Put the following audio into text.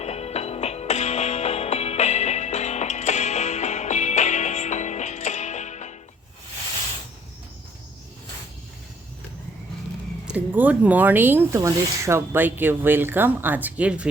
Good morning, তোমাদের সবাইকে welcome আজকের।